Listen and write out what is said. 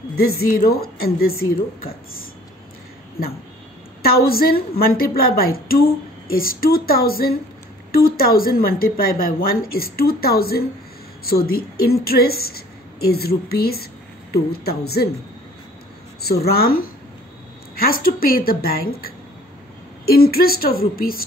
This 0 and this 0 cuts. Now, 1000 multiplied by 2 is 2000. 2000 multiplied by 1 is 2000. So the interest is rupees 2000. So Ram has to pay the bank interest of rupees